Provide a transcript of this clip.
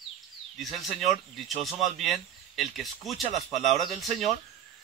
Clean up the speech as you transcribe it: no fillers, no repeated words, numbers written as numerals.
Dice el Señor, dichoso más bien el que escucha las palabras del Señor.